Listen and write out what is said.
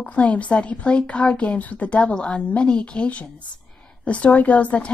Claims that he played card games with the devil on many occasions. The story goes that